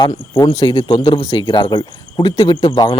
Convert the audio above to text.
Phone செய்து தொந்தரவு செய்கிறார்கள். குடித்துவிட்டு வாகனம்.